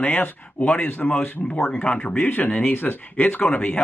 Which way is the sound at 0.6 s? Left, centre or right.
Left.